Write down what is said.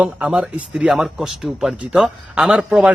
আমার স্ত্রী আমার কষ্টে উপার্জিত, আমার প্রবাস।